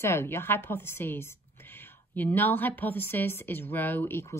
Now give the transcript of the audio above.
So your hypotheses. Your null hypothesis is rho equals